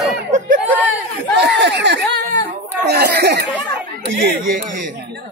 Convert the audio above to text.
ये।